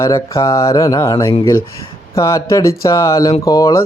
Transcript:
മരക്കാരനാണെങ്കിൽ കാറ്റടിച്ചാലും കോള.